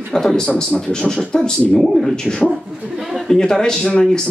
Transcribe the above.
А то я сам смотрю, что ж там с ними, умерли, чи шо? И не таращься на них.